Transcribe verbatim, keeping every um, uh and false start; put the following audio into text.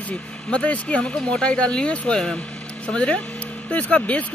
मतलब इसकी हमको मोटाई डालनी है सौ एम एम, समझ रहे हैं। तो इसका बेस।